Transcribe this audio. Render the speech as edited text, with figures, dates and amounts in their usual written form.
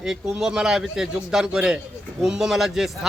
এই কুম্ভ মেলার ভিতরে যোগদান করে কুম্ভ মেলার যে।